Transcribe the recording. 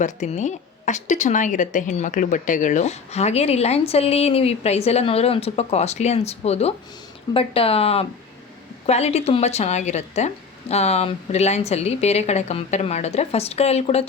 ಬರ್ತೀನಿ. ಅಷ್ಟು ಚೆನ್ನಾಗಿರುತ್ತೆ ಹೆಣ್ಮಕ್ಳು ಬಟ್ಟೆಗಳು. ಹಾಗೆ ರಿಲಯನ್ಸಲ್ಲಿ ನೀವು ಈ ಪ್ರೈಸೆಲ್ಲ ನೋಡಿದ್ರೆ ಒಂದು ಸ್ವಲ್ಪ ಕಾಸ್ಟ್ಲಿ ಅನಿಸ್ಬೋದು, ಬಟ್ ಕ್ವಾಲಿಟಿ ತುಂಬ ಚೆನ್ನಾಗಿರುತ್ತೆ ರಿಲಯನ್ಸಲ್ಲಿ ಬೇರೆ ಕಡೆ ಕಂಪೇರ್ ಮಾಡಿದ್ರೆ. ಫಸ್ಟ್ ಕ್ರೈಯಲ್ಲಿ ಕೂಡ.